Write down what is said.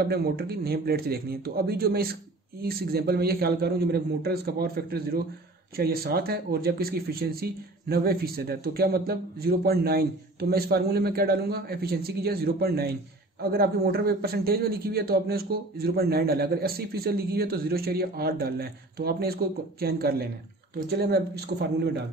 अपने मोटर की name plate से देखनी है। तो अभी जो मैं इस एग्जांपल में ये ख्याल कर रहा हूँ, जो मेरे मोटर इसका पावर फैक्टर 0.7 है और जबकि इसकी एफिशिएंसी 90% है, तो क्या मतलब 0.9। तो मैं इस फार्मूले में क्या डालूंगा, एफिशिएंसी की जगह 0.9। अगर आपकी मोटर में परसेंटेज में लिखी हुई है तो आपने उसको 0.9 डाला, अगर 80% लिखी हुई है तो 0.8 डालना है। तो आपने इसको चेंज कर लेना है। तो चलिए मैं इसको फार्मूले में डालता हूँ।